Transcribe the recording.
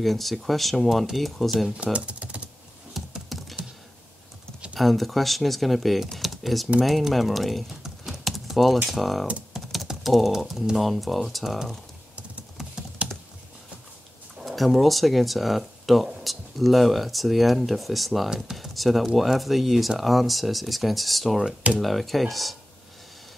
We're going to do question 1 equals input, and the question is going to be, is main memory volatile or non-volatile? And we're also going to add dot lower to the end of this line so that whatever the user answers is going to store it in lowercase.